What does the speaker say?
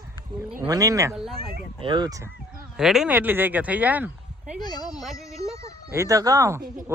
મુનીને એવું છે. રેડી ને? એટલી જગ્યા થઈ જાય ને? થઈ જાય ને હવે માંડવી વીણ નાખો. એ તો કહું.